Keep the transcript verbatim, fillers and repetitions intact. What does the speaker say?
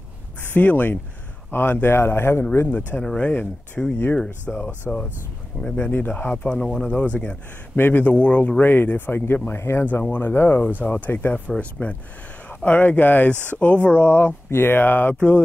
Feeling on that. I haven't ridden the Tenere in two years though, so it's maybe I need to hop onto one of those again. Maybe the World Raid, if I can get my hands on one of those, I'll take that for a spin. All right, guys, overall, yeah, really.